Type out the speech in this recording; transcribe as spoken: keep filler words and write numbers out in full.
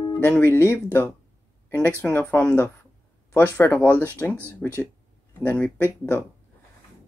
Then we leave the index finger from the first fret of all the strings, which is, then we pick the